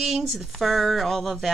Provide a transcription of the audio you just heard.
The fur, all of that.